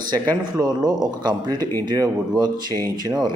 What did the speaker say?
Second ఫ్లోర్లో ఒక complete interior wood work చేయించిన.